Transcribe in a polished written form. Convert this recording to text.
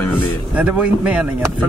Min bil. Nej, det var inte meningen.